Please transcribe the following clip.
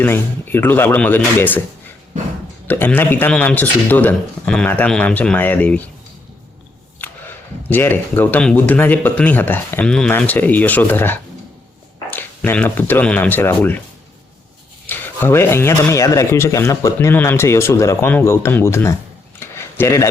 નહીં, એટલું તો આપણે મગજમાં બેસે. તો એમના પિતાનું નામ છે શુદ્ધોધન અને માતાનું નામ છે માયાદેવી. જ્યારે ગૌતમ બુદ્ધના જે પત્ની હતા એમનું નામ છે યશોધરા અને એમના પુત્રનું નામ છે રાહુલ. હવે અહીંયા તમે યાદ રાખ્યું છે કે એમના પત્નીનું નામ છે યશોધરા. કોનું? ગૌતમ બુદ્ધના. જ્યારે